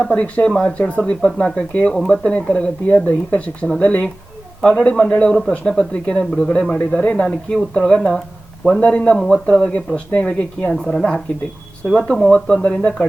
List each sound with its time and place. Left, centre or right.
0.0 s speech: centre